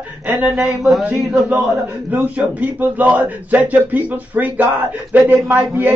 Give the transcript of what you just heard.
In the name of Jesus, Lord, loose your peoples, Lord. Set your peoples free, God, that they might be